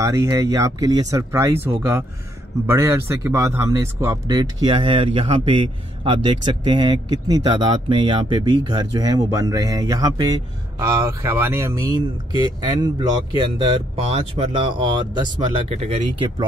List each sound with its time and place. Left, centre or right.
0.0 s speech: centre